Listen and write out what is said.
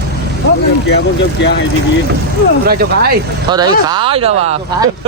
เกียร์เบิ่งเกียร์ให้ดีๆ อะไรเจ้าขาย เท่าใดขายแล้ววะ